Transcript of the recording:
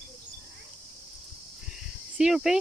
See your face?